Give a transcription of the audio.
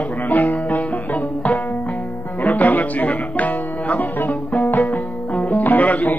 Konanda. Korota Alla tigana. Tumbara jumu.